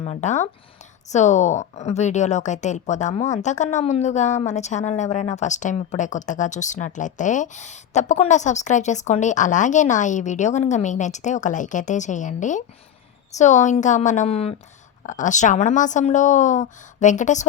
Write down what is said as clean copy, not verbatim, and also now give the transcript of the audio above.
అనమాట. సో వీడియోలోకి అయితే వెళ్ళిపోదాము. అంతకన్నా ముందుగా మన ఛానల్ని ఎవరైనా ఫస్ట్ టైం ఇప్పుడే కొత్తగా చూసినట్లయితే తప్పకుండా సబ్స్క్రైబ్ చేసుకోండి. అలాగే నా ఈ వీడియో కనుక మీకు నచ్చితే ఒక లైక్ అయితే చేయండి. సో ఇంకా మనం శ్రావణ మాసంలో వెంకటేశ్వర